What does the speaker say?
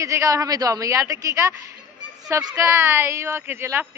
कीजिएगा और हमें दुआ में याद रखिएगा। सब्सक्राइब। ओके जी, अल्लाह।